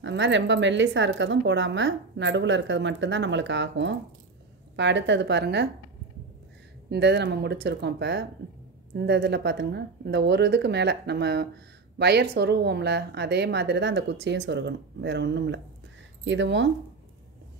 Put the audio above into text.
அது மாதிரி ரொம்ப மெல்லிசாக இருக்கிறதும் போடாமல் நடுவில் இருக்கிறது மட்டும்தான் நம்மளுக்கு ஆகும். இப்போ அடுத்தது பாருங்கள், இந்த இது நம்ம முடிச்சிருக்கோம். இப்போ இந்த இதில் பார்த்துங்கன்னா இந்த ஒரு இதுக்கு மேலே நம்ம வயர் சொருகுவோம்ல, அதே மாதிரி தான் அந்த குச்சியும் சொருகணும், வேறு ஒன்றும் இல்லை. இதுவும்.